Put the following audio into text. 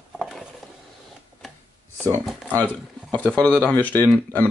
So, also auf der Vorderseite haben wir stehen einmal